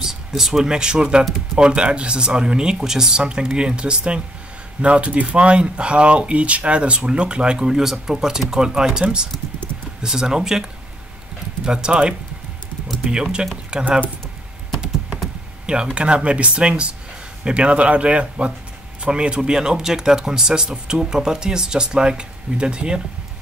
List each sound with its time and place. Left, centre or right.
0.0 s a sound: centre
0.7 s speech: centre
10.0 s speech: centre
11.6 s speech: right
15.6 s speech: right